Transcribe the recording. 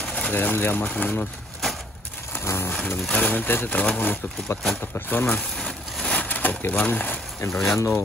Traemos ya más o menos, lamentablemente ese trabajo no se ocupa tantas personas porque van enrollando.